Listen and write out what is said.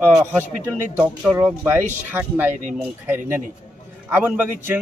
Hospital ni doctor rok bai sak nairimung khairinani. Aboni bagwi chwng.